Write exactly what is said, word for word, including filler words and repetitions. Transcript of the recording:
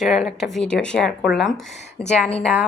একটা video share করলাম। জানি না।